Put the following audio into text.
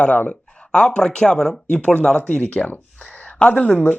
ആ പ്രഖ്യാപനം ഇപ്പോൾ നടത്തിയിരിക്കുകയാണ്. അതിൽ നിന്ന്